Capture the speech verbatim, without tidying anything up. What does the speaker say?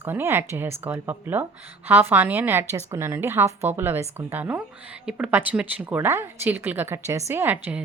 కొని యాడ్ చేసేసుకోవాలి పప్పులో. Half onion add చేసుకున్నానండి, హాఫ్ పోపులో వేసుకుంటాను. ఇప్పుడు పచ్చిమిర్చిని కూడా చీలికలుగా కట్ చేసి యాడ్ చేసేసుకోవాలి.